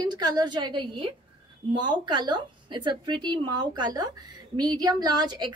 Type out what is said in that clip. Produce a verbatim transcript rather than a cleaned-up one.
Colour जाएगा ये mauve color. It's a pretty mauve color. Medium, large.